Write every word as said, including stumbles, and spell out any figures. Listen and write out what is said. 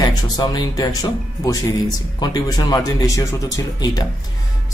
একশো। সো আমরা ইন্টু একশো বসিয়ে দিয়েছি। Contribution margin ratio সূত্র ছিল এইটা।